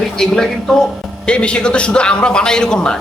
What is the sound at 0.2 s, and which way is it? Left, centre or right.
A man's voice, centre.